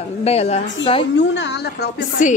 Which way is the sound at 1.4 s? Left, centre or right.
Left.